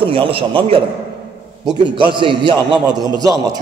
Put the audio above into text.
Yanlış anlamayalım. Bugün Gazze'yi niye anlamadığımızı anlatıyoruz.